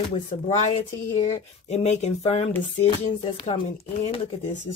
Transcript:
With sobriety here and making firm decisions that's coming in. Look at this.